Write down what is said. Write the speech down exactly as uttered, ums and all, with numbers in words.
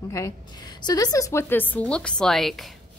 Okay, so this is what this looks like.